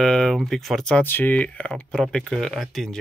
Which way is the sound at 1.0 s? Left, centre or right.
Left.